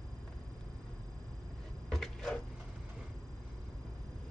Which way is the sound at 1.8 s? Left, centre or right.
Centre.